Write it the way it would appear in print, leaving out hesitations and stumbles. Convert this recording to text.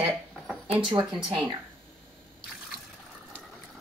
It into a container.